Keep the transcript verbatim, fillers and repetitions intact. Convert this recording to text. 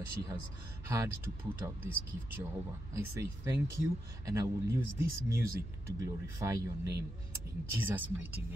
She has had to put out this gift, Jehovah. I say thank you, and I will use this music to glorify your name in Jesus' mighty name.